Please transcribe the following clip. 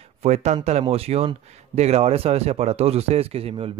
Fue tanta la emoción de grabar esta vez para todos ustedes que se me olvidó.